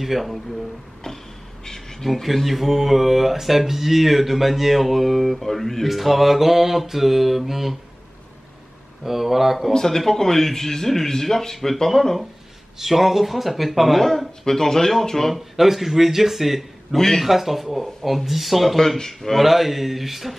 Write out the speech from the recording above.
Vert. Donc niveau s'habiller de manière Ah, lui, extravagante, bon. Voilà quoi. Ça dépend comment il est utilisé, le Uzi Vert, parce qu'il peut être pas mal, hein. Sur un refrain, ça peut être pas mal. Ouais, ça peut être enjaillant, tu vois. Non, mais ce que je voulais dire, c'est le contraste en dissant ton. La punch. Ouais. Voilà, et juste après.